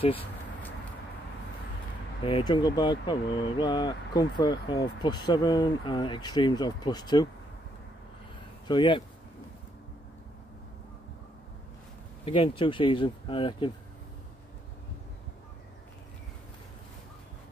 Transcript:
Jungle bag, blah blah blah, comfort of +7 and extremes of +2. So yeah, again, 2 season I reckon.